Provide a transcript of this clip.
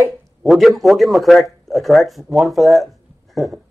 We'll give him a correct one for that.